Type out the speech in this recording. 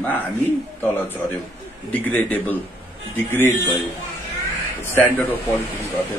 हामी तल झऱ्यौँ, degradable, degrade भयो, standard of politics घट्यो।